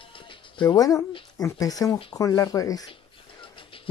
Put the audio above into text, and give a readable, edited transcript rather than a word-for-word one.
Pero bueno, empecemos con la.